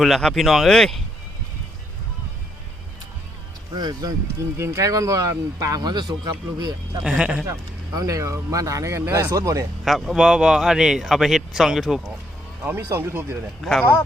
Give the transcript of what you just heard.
คุณละครับพี่น้องเอ้ย เฮ้ยต้องกินไก่ก่อนเพราะว่าปลาหัวจะสุกครับลูกพี่ เอาเดี๋ยวมาด่านด้วยกันเด้อ ไลฟ์สดบ่เนี่ย ครับบออันนี้เอาไปเฮ็ดช่อง YouTube เอามีช่อง YouTube อยู่แล้วเนี่ย ครับผม